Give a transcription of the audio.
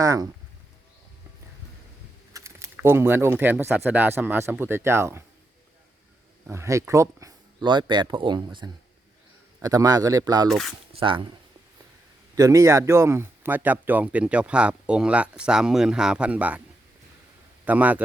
าง องค์เหมือนองค์แทนพระศาสดาสัมมาสัมพุทธเจ้า ให้ครบ 108 พระองค์ว่าซั่น อาตมาก็เลยปรารภสร้าง จนมีญาติโยมมาจับจองเป็นเจ้าภาพองค์ละ 35,000 บาท อาตมาก็